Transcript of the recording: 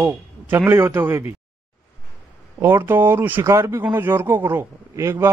जंगली होते हुए भी। और तो और वो शिकार भी घणो जोर को करो। एक बार।